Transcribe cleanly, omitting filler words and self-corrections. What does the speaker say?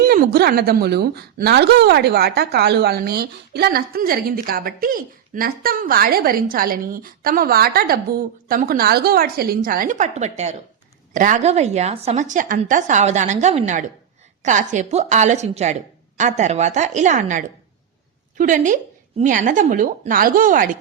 మిగిలిన ముగ్గురు అన్నదమ్ములు నాలుగవ వాడి వాటా కాలు వలనే ఇలా నష్టం జరిగింది కాబట్టి నష్టం వాడే భరించాలని, తమ వాటా డబ్బు తమకు నాలుగో వాడు చెల్లించాలని పట్టుబట్టారు. రాఘవయ్య సమస్య అంతా సావధానంగా విన్నాడు. కాసేపు ఆలోచించాడు. ఆ తర్వాత ఇలా అన్నాడు. చూడండి, మీ అన్నదమ్ములు నాలుగో వాడికి